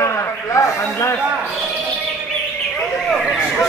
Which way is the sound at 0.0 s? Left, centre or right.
Left.